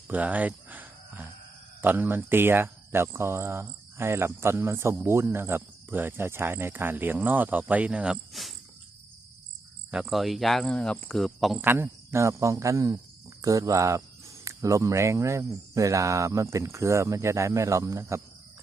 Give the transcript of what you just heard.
เพื่อให้ ต้นมันเตียแล้วก็ให้ลำต้นมันสมบูรณ์นะครับ เพื่อจะใช้ในการเลี้ยงหน่อต่อไปนะครับ แล้วก็อีกอย่างนะครับคือป้องกันนะครับป้องกันเกิดว่า ลมแรงเลยเวลามันเป็นเครือมันจะได้ไม่ลมนะครับ